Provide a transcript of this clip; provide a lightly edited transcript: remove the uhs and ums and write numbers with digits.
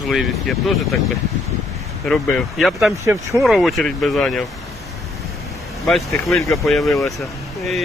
Можливість, я б теж так би робив. Я б там ще вчора очередь би зайняв. Бачите, хвилька появилася. І